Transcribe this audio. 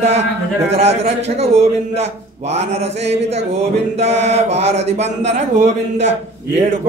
గజరాజ రక్షక గోవింద, వానర సేవిత గోవింద, వారధి బంధన గోవింద, ఏడు.